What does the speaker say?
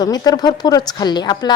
मी तर भरपूरच खाल्ले. आपला.